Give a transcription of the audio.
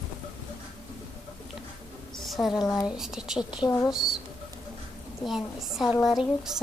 Sarıları üste çekiyoruz. Yani sarıları yok.